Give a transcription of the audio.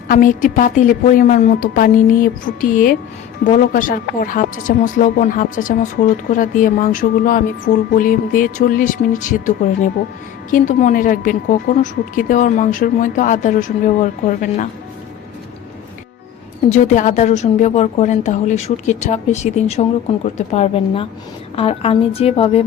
আমি একটি পাতিলে পরিমাণ মতো পানি নিয়ে ফুটিয়ে বলক আসার পর হাফ চা চামচ লবণ, হাফ চা চামচ হলুদ গুঁড়া দিয়ে মাংসগুলো আমি ফুল ভলিউম দিয়ে 40 মিনিট সিদ্ধ করে নেব। কিন্তু মনে রাখবেন, কখনো শুটকি দেওয়ার মাংসের মধ্যে আদা রসুন ব্যবহার করবেন না। যদি আদা রসুন ব্যবহার করেন তাহলে শুটকিটা বেশি দিন সংরক্ষণ করতে পারবেন না। আর আমি যেভাবে